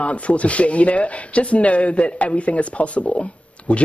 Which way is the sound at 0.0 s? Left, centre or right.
Left.